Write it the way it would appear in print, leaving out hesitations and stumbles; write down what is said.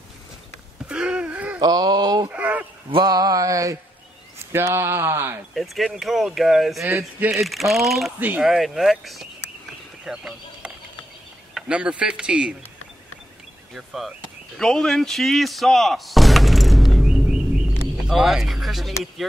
Oh my God. It's getting cold, guys. It's getting cold. All right, next. Put the cap on. Number 15. You're fucked. Golden cheese sauce. It's mine. Oh, that's Christian, eat your.